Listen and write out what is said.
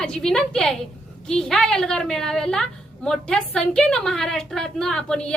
माझी विनंती आहे की ह्या एल्गार मेळाव्याला मोठ्या संख्येनं महाराष्ट्रातनं आपण.